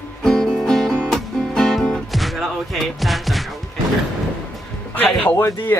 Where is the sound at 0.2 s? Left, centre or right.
Centre.